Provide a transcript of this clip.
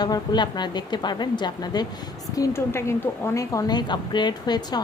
ব্যবহার করলে আপনারা দেখতে পারবেন যে আপনাদের স্কিন টোনটা কিন্তু অনেক অনেক আপগ্রেড হয়েছে।